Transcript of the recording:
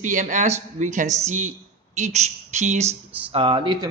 BMS, we can see each piece lithium.